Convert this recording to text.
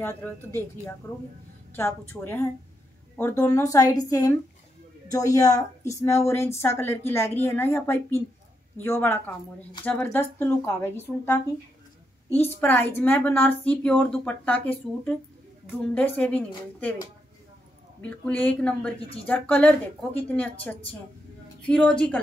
याद रहे तो देख लिया करो क्या कुछ हो रहा है। और दोनों साइड सेम जो यह इसमें ऑरेंज सा कलर की लग रही है ना या पाइपिंग, यो वाला काम हो रहा है। जबरदस्त लुक आवेगी सूटा की। इस प्राइस में बनारसी प्योर दुपट्टा के सूट ढूंढे से भी नहीं मिलते वे, बिल्कुल एक नंबर की चीज। और कलर देखो कितने अच्छे अच्छे हैं, फिरोजी कलर।